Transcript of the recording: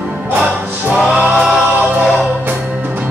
What trouble.